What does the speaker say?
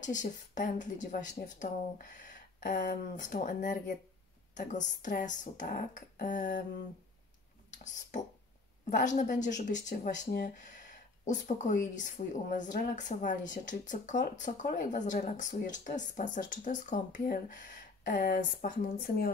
Się wpętlić właśnie w tą energię tego stresu, tak? Ważne będzie, żebyście właśnie uspokoili swój umysł, zrelaksowali się, czyli cokolwiek Was relaksuje, czy to jest spacer, czy to jest kąpiel z pachnącymi